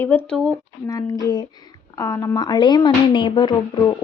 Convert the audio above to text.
ಇವತ್ತು ನನಗೆ ನಮ್ಮ ಹಳೇ ಮನೆ ನೇಬರ್ ಒಬ್ಬರು.